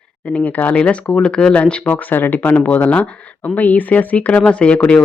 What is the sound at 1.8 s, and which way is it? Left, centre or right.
Speech, left.